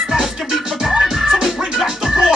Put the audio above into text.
Styles can be forgotten, so we bring back the raw.